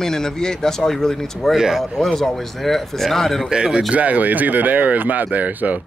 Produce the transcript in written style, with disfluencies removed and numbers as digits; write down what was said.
In the V8, that's all you really need to worry about. Oil's always there. If it's not, it'll let you know. Exactly. It's either there or it's not there. So.